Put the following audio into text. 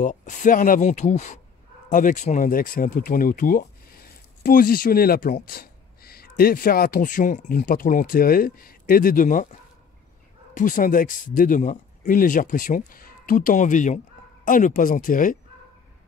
Faire un avant-trou avec son index et un peu tourner autour, positionner la plante et faire attention de ne pas trop l'enterrer, et des deux mains, pouce index des deux mains, une légère pression, tout en veillant à ne pas enterrer.